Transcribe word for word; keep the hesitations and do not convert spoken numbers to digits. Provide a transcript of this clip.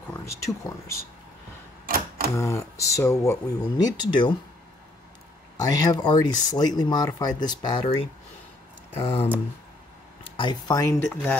Corners, two corners. Uh, so what we will need to do, I have already slightly modified this battery. Um, I find that